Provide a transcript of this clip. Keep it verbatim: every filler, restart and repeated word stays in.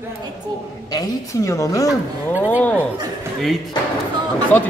eighteen이야 너는? 어, eighteen. I'm thirty.